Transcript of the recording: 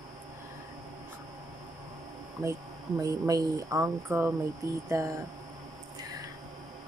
My uncle, my tita.